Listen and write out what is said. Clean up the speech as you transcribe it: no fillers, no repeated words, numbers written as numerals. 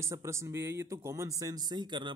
सब प्रश्न भी है, ये तो कॉमन सेंस से ही करना।